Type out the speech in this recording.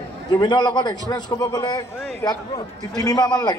জুবিনৰ লগত এক্সপিৰিয়েঞ্চ ক'ব গ'লে ইয়াত 3 মাহমান লাগিব।